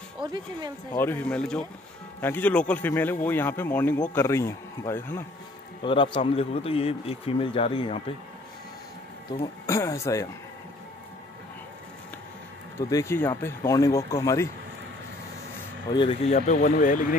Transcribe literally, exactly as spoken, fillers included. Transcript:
और भी फीमेल्स हैं जो टहल और भी फीमेल जो रही हैं। यहाँ की जो लोकल फीमेल है वो यहाँ पे मॉर्निंग वॉक कर रही हैं भाई, है ना। अगर आप सामने देखोगे तो ये एक फीमेल जा रही है यहाँ पे, तो ऐसा है यहाँ। तो देखिए यहाँ पे मॉर्निंग वॉक को हमारी, और ये देखिए यहाँ पे वन वे है लेकिन।